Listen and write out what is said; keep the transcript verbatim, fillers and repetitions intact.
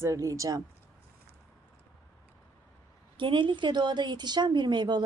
Hazırlayacağım. Genellikle doğada yetişen bir meyve.